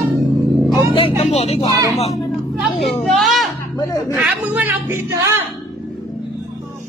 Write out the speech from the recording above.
เอาแจ้งตำรวจดีกว่าผมบอก เราผิดเหรอ ไม่ได้ ถามมึงว่าเราผิดเหรอ?